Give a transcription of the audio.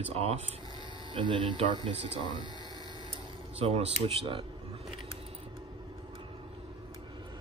It's off, and then in darkness it's on. So I want to switch that.